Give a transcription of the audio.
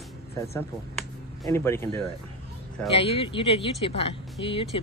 It's that simple. Anybody can do it. So yeah, you did YouTube, huh? You YouTube.